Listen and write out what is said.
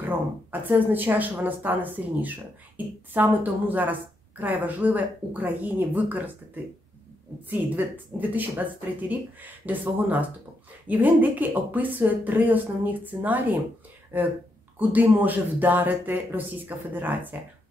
А це означає, що вона стане сильнішою. І саме тому зараз край важливе Україні використати цей 2023 рік для свого наступу. Євген Дикий описує три основні сценарії, куди може вдарити Російська Федерація.